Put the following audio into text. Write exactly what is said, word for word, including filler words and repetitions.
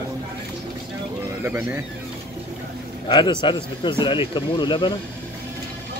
ولبنة. عدس عدس بتنزل عليه كمون ولبنة.